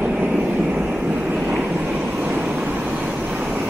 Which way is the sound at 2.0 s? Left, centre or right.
Right.